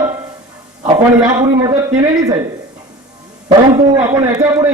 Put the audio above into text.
आपण यापूर्वी मदत केलेलीच आहे, परंतु आपण याच्यापुढे.